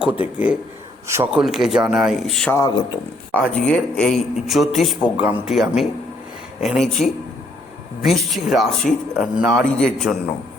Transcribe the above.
থেকে সকলকে জানাই স্বাগতম। আজকের এই জ্যোতিষ প্রোগ্রামটি আমি এনেছি বৃশ্চিক রাশির নারীদের জন্য।